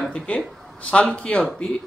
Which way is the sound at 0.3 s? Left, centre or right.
Left.